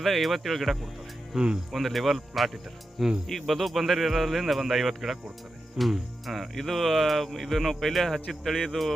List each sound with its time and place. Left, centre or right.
0.0 s speech: centre
1.3 s speech: centre
1.7 s speech: centre